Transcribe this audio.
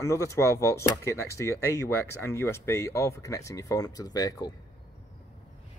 Another 12 volt socket next to your AUX and USB, all for connecting your phone up to the vehicle.